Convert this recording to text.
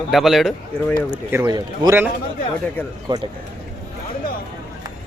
77 21. 21. ఊరేనా? Kotakal. Kotakal.